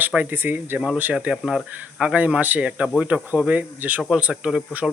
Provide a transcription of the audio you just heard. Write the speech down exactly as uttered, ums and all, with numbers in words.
পাইতেছি যে মালয়েশিয়াতে আপনার আগামী মাসে একটা বৈঠক হবে, যে সকল সেক্টরে।